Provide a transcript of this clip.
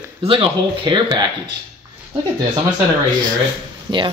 It's like a whole care package. Look at this. I'm going to set it right here, right? Yeah.